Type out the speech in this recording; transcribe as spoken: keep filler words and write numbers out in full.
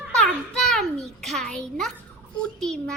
পান্তা আমি খাই না, পুঁটি।